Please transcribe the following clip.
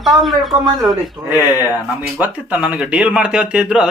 ಹಿಡ್ಕೊಂಬಂದ್ರಿ. ಏ, ನಮ್ಗೆ ಗೊತ್ತಿತ್ತ, ನನಗೆ ಡೀಲ್ ಮಾಡ್ತೇವ ಇದ್ರು.